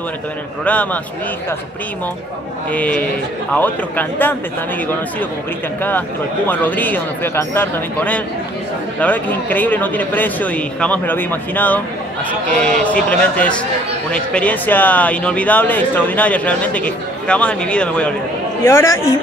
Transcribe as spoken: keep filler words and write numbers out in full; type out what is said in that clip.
Bueno, también en el programa, a su hija, a su primo, eh, a otros cantantes también que he conocido como Cristian Castro, el Puma Rodríguez, donde fui a cantar también con él. La verdad que es increíble, no tiene precio y jamás me lo había imaginado. Así que simplemente es una experiencia inolvidable, extraordinaria realmente, que jamás en mi vida me voy a olvidar. Y ahora,